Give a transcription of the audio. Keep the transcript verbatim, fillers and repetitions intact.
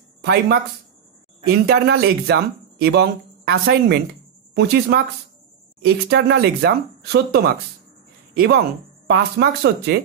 Five marks, internal exam এবং assignment পঁচিশ marks, external exam সত্তর মার্কস এবং পাস মার্কস হচ্ছে।